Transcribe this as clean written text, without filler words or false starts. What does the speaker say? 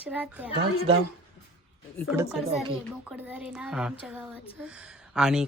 राहते. धाव धाव इकडंच आहे का? ओके. बोकडदरे, बोकडदरे नाव आहे आमच्या गावाचं. आणि.